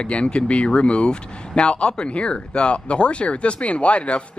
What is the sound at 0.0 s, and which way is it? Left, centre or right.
Speech, left.